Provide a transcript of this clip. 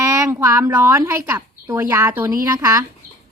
งความร้อนให้กับตัวยาตัวนี้นะคะ